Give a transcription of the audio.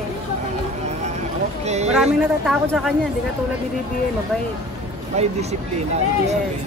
Okay. Maraming natatakot sa kanya, hindi katulad ni BBM, mabait. May disiplina, ibig sabihin.